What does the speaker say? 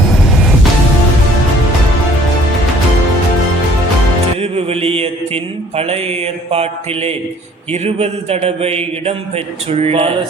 திருவிவிலியத்தின் பழைய ஏற்பாட்டிலே 20 தடவை இடம்பெற்றுள்ள.